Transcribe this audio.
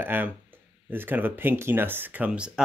There's kind of a pinkiness comes